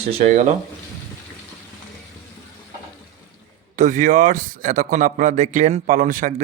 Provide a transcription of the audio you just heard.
শেষ হয়ে গেল। তো ভিউয়ার্স, এতক্ষণ আপনারা দেখলেন পালং শাক।